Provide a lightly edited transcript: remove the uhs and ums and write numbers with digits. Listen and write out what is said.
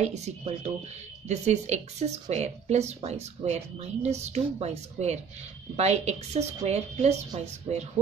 Is equal to, this is x square plus y square minus 2y square by x square plus y square.